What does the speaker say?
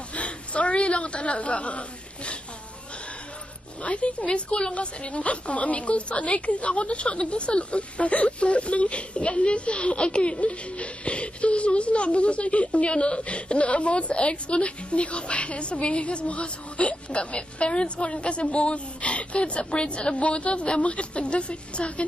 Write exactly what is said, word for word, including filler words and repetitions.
Sorry lang talaga. I think miss ko lang kasi rin mami ko. Sanay kasi ako na siya nagdasal lahat ng galit sa akin. Tapos nung sinabi ko sa inyo na, na about sa ex ko na hindi ko pwede sabihin kasi makasuhan kami. Parents ko rin kasi both. Kahit separate sila, both of them nag-defend sa akin.